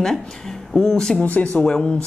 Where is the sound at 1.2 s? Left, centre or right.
Left.